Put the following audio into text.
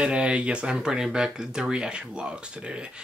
Today, yes, I'm bringing back the reaction vlogs today.